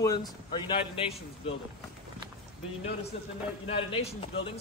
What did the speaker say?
Ruins are United Nations buildings. But you notice that the United Nations buildings